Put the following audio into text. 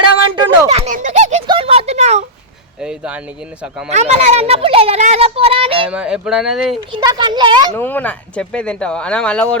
అంటుండు. దాన్ని ఎందుకు ఎక్కించుకొని పోతున్నావు? ఏయ్, దానికి సగం. మళ్ళీ అది అన్నప్పుడు లేదా రాదా పోరా అని? ఎప్పుడన్నది? ఇందాక అనలే. నువ్వు నా చెప్పేది తింటావా అన్న మళ్ళా?